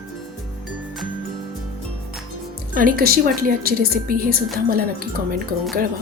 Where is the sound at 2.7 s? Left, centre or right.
Centre.